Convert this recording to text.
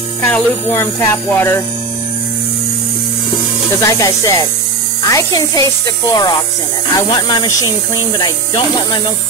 Kind of lukewarm tap water. Because like I said, I can taste the Clorox in it. I want my machine clean, but I don't want my milk to